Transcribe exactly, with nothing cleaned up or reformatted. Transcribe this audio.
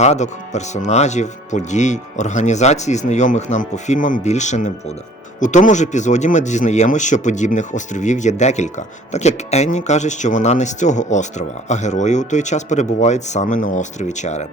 Загадок, персонажів, подій, організацій, знайомих нам по фільмам, більше не буде. У тому ж епізоді ми дізнаємося, що подібних островів є декілька, так як Енні каже, що вона не з цього острова, а герої у той час перебувають саме на острові Череп.